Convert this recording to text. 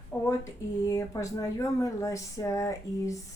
От і познайомилася із